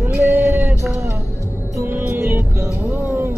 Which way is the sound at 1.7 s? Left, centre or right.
Right.